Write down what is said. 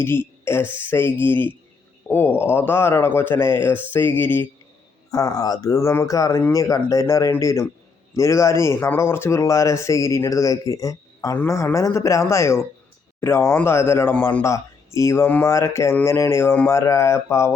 SI ഗിരി. ഓ, അതാരടാ കൊച്ചനെ SI ഗിരി? ആ, അത് നമുക്ക് അറിഞ്ഞ് കണ്ടു തന്നെ അറിയേണ്ടി വരും. നീ ഒരു കാര്യം ചെയ്യ്, നമ്മുടെ കുറച്ച് പിള്ളേർ SI ഗിരീന്റെ അടുത്ത് കഴിക്ക്. അണ്ണനെന്താ ഭ്രാന്തായോ? ഭ്രാന്തായതല്ലടാ മണ്ട. ഇവന്മാരൊക്കെ എങ്ങനെയാണ് ഇവന്മാരുടെ പവർ.